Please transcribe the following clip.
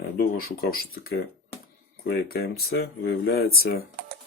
Довго шукав, що таке клей КМЦ. Виявляється,